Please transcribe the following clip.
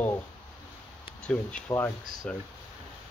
2-inch flags, so.